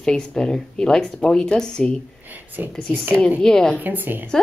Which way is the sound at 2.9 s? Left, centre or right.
Right.